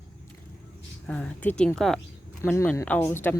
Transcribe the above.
ที่จริงก็มันเหมือนเอาจำ